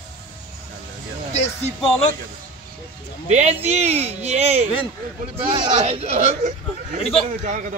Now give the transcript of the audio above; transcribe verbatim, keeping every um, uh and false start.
देसी बालक। देसी ये। Ready go.